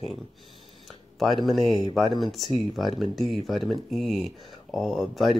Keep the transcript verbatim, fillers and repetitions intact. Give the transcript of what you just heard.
Vitamin A, vitamin C, vitamin D, vitamin E, all of vitamin.